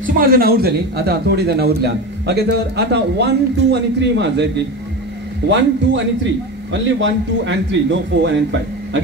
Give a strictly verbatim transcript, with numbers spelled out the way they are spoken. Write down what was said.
सुमार जाणां आवट जाली आतां थोडी जाणां उरल्या. ओके तर आतां वन टू आनी थ्री मार जाय की वन टू आनी three only one two and three no four and five.